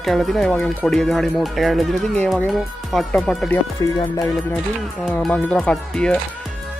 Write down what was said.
ඇවිල්ලා තියෙනවා. ඒ වගේම කොඩිය ගහන ඉමෝට් එක ඇවිල්ලා තියෙනවා. ඉතින් ඒ වගේම පට්ට පට්ට ටිකක් ෆ්‍රී ගන්න ඇවිල්ලා තියෙනවා. ඉතින් මං හිතනවා කට්ටිය.